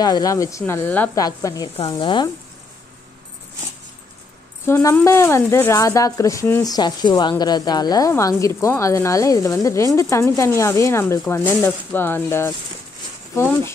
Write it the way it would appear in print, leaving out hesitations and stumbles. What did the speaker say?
அதெல்லாம் வச்சு நல்லா பேக் பண்ணியிருக்காங்க. ஸோ நம்ம வந்து ராதா கிருஷ்ணன் ஸ்டாச்சு வாங்குறதால வாங்கியிருக்கோம். அதனால் இதில் வந்து ரெண்டு தனித்தனியாகவே நம்மளுக்கு வந்து அந்த ஃபோம்.